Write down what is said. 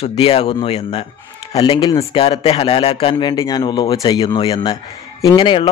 ശുദ്ധിയാകുന്നു എന്ന്, അല്ലെങ്കിൽ നിസ്കാരത്തെ ഹലാലാക്കാൻ വേണ്ടി ഞാൻ വുളൂ ചെയ്യുന്നു എന്ന്, ഇങ്ങനെയുള്ള.